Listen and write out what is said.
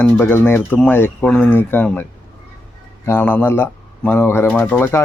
നൻപകൽ നേരത്ത് മയക്കമാണ് നിങ്ങൾ കാണുന്നത്. കാണാൻ നല്ല മനോഹരമായിട്ടുള്ള.